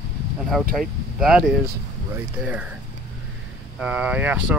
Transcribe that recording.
And how tight that is right there. Yeah, so